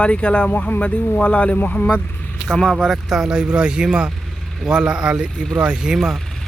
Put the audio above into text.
বারিক আলা মুহাম্মাদিন ওয়া আলা আলি মুহাম্মাদ কামা বারাকতা আলা ইব্রাহিমা ওয়া আলা আলি ইব্রাহিমা।